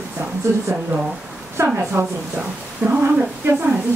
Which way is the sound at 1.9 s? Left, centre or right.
Right.